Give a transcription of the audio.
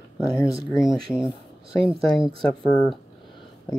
Then here's the green machine. Same thing except for,